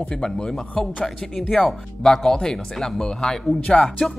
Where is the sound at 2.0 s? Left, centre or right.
Centre.